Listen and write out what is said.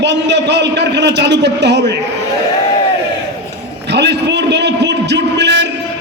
বন্ধ কল কারখানা চালু করতে হবে। খালিশপুর দৌলতপুর জুট মিলের